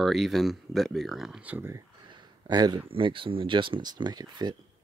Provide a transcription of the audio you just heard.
Are even that big around. So I had to make some adjustments to make it fit.